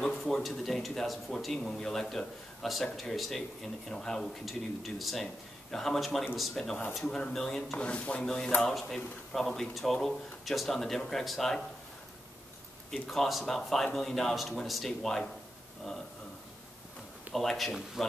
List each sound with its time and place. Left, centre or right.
0.0 s speech: centre
7.2 s speech: centre
7.8 s speech: centre
8.7 s speech: centre
12.9 s speech: centre
17.3 s speech: centre